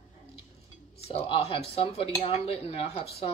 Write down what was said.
So I'll have some for the omelet and I'll have some.